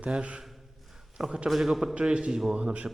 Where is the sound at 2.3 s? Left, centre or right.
Centre.